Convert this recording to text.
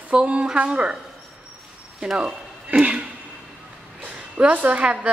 Foam hanger, you know. We also have the